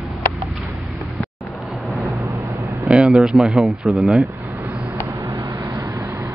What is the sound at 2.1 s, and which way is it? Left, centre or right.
Vehicle, right.